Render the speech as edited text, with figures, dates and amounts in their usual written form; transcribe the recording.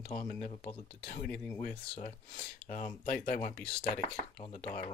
Time and never bothered to do anything with, so they won't be static on the diorama.